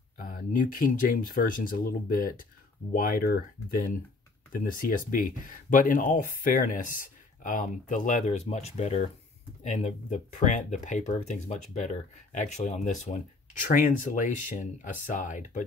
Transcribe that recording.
New King James Version's a little bit wider than the CSB. But in all fairness, the leather is much better, and the print, the paper, everything's much better actually on this one. Translation aside, but